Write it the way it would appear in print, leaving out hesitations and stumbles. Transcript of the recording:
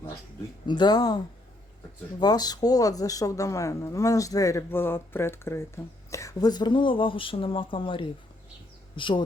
Аж туди? Да. Так це ж Ваш холод зайшов до мене. У мене ж двері була приоткрита. Ви звернули увагу, що нема комарів? Жодних.